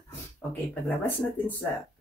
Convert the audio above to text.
Okay, paglabas natin sa